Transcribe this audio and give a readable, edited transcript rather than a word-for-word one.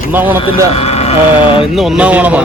ഒന്നാം ഓണത്തിന്റെ ഇന്ന് ഒന്നാം ഓണമാണ്.